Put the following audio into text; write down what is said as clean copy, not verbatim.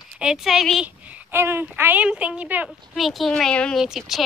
It's Ivy, and I am thinking about making my own YouTube channel.